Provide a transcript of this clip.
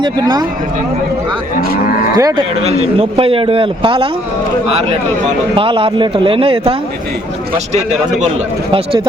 చెప్పినా రేటు? 37,000. పాలా? 6 లీటర్లు పాలు. పాలు 6 లీటర్లు. ఎన్నో ఈత? ఫస్ట్ అయితే రెండు బళ్ళు. ఫస్ట్ ఈత.